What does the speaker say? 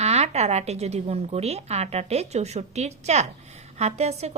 8 আর 8-এ যদি গুণ করি 8 8-এ 64-র 4, হাতে আছে।